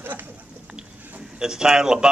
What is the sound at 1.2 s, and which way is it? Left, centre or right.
Speech, centre.